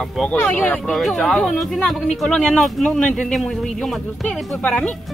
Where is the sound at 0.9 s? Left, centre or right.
Centre.